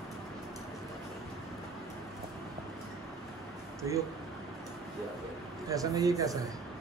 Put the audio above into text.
तो ये ऐसा में ये कैसा है?